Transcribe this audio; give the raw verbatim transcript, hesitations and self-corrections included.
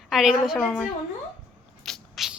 আর এগুলো সব আমার।